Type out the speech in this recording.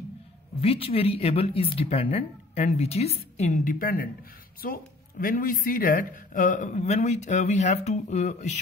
Which variable is dependent and which is independent. So when we see that, when we have to